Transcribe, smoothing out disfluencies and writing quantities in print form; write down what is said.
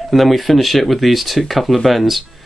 And then we finish it with these two couple of bends.